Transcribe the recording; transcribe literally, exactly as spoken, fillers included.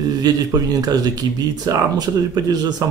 Wiedzieć powinien każdy kibic, a muszę też powiedzieć, że sam